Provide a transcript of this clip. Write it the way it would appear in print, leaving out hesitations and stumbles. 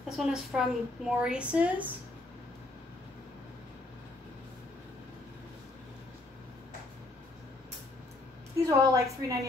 This one is from Maurices. These are all like $3.99.